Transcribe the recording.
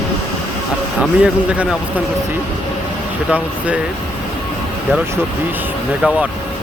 আর আমি এখন যেখানে অবস্থান করছি সেটা হচ্ছে 1320 মেগাওয়াট।